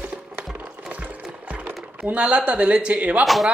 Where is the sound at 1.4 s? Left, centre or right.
Right.